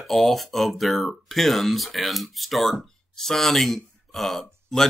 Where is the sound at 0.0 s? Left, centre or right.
Centre.